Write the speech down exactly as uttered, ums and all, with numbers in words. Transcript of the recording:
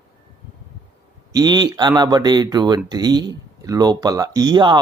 ఈ అనబడేటువంటి లోపల ఈ.